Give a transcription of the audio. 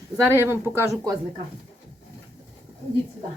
Зараз я вам покажу козлика. Ідіть сюди.